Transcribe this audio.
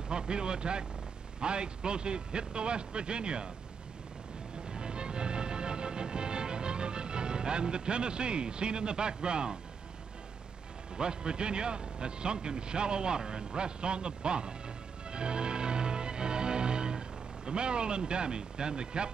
Torpedo attack, high explosive hit the West Virginia. And the Tennessee seen in the background. The West Virginia has sunk in shallow water and rests on the bottom. The Maryland damaged and the captain.